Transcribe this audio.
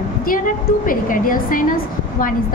There are two pericardial sinus. One is the